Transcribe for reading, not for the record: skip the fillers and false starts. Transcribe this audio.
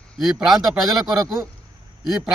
ఈ ప్రాంత ప్రజల కొరకు ఈ.